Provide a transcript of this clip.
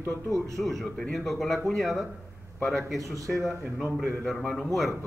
Suyo, teniendo con la cuñada, para que suceda en nombre del hermano muerto.